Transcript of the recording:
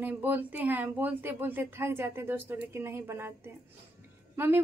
नहीं बोलते हैं, बोलते बोलते थक जाते हैं दोस्तों, लेकिन नहीं बनाते हैं। मम्मी।